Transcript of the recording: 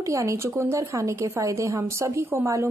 यानी चुकंदर खाने के फायदे हम सभी को मालूम।